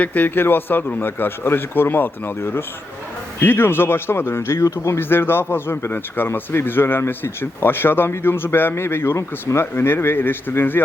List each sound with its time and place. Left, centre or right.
0.0 s speech: left